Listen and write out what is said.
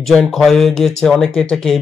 Joint ক্ষয় হয়ে গিয়েছে, অনেকে এটাকে।